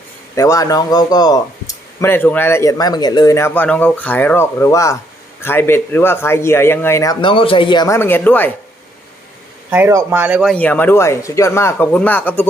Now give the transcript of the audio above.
แต่ว่าน้องเขาก็ ไม่ได้ส่งรายละเอียดมาให้บังเอียดเลยนะครับ ว่าน้องเขาขายรอกหรือว่าขายเบ็ดหรือว่าขายเหยื่อยังไงนะครับ น้องเขาใส่เหยื่อมาให้บังเอียดด้วย ให้รอกมาแล้วก็เหยื่อมาด้วย สุดยอดมากขอบคุณมากครับทุกคน.